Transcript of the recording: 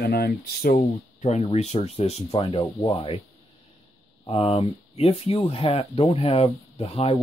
And I'm still trying to research this and find out why. If you don't have the high